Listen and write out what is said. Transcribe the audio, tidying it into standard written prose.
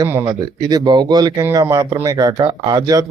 ఉన్నది. ఇది భౌగోళికంగా మాత్రమే కాక ఆధ్యాత్మిక.